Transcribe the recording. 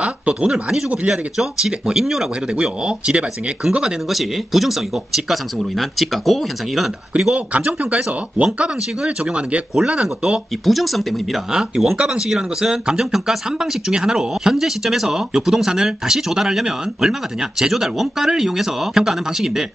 또 돈을 많이 주고 빌려야 되겠죠? 지대, 뭐 임료라고 해도 되고요. 지대 발생의 근거가 되는 것이 부증성이고 지가 상승으로 인한 지가고 현상이 일어난다. 그리고 감정평가에서 원가 방식을 적용하는 게 곤란한 것도 이 부증성 때문입니다. 이 원가 방식이라는 것은 감정평가 3방식 중에 하나로 현재 시점에서 이 부동산을 다시 조달하려면 얼마가 드냐, 재조달 원가를 이용해서 평가하는 방식인데,